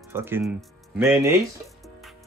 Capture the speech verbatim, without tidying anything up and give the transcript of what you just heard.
Fucking mayonnaise.